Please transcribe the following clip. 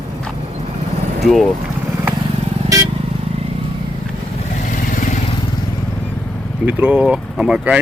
જુઓ મિત્રો, આમાં કાંઈ.